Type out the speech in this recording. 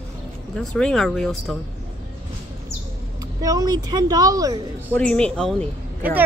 Those rings are real stone. They're only $10. What do you mean only? Girl?